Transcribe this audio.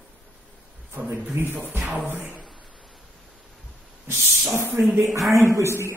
For the grief of Calvary. The suffering, the anguish, the